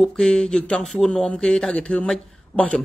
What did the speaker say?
បគេយើងចង់សួរនាំគេតើគេធ្វើម៉េចបោះចំ។